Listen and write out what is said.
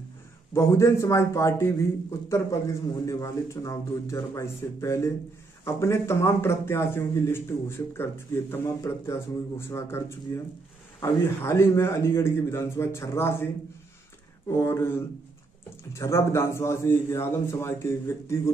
Bahujan Samaj party भी उत्तर प्रदेश में होने वाले चुनाव 2022 से पहले अपने तमाम प्रत्याशियों की लिस्ट घोषित कर चुकी है, तमाम प्रत्याशियों की घोषणा कर चुकी है। अभी हाल ही में अलीगढ़ की विधानसभा छर्रा से और छर्रा विधानसभा से एक यादव समाज के व्यक्ति को।